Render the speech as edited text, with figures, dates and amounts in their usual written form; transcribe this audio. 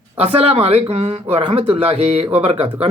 அஸ்ஸலாமு அலைக்கும் வரஹ்மத்துல்லாஹி வபரகாத்துஹு.